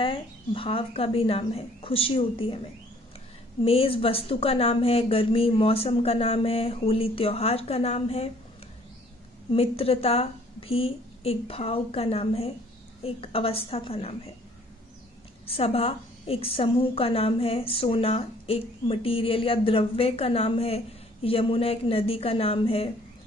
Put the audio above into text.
है, भाव का भी नाम है, खुशी होती है हमें। मेज़ वस्तु का नाम है, गर्मी मौसम का नाम है, होली त्योहार का नाम है, मित्रता भी एक भाव का नाम है, एक अवस्था का नाम है। सभा एक समूह का नाम है, सोना एक मटेरियल या द्रव्य का नाम है, यमुना एक नदी का नाम है।